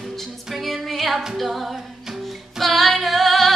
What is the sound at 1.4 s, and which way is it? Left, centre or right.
A capella, centre.